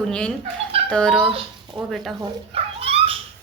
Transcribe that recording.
येईन. तर ओ बेटा हो.